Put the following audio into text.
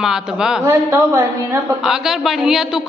कमात बा। उहे तो बहिनी ना। अगर बढ़िया तू।